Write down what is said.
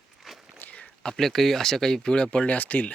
आपल्या काही अशा काही पिवळ्या पडल्या असतील.